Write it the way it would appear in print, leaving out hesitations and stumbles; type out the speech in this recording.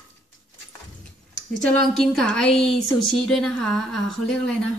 เดี๋ยวจะลองกินกับไอซูชิด้วยนะคะเขาเรียกอะไรนะ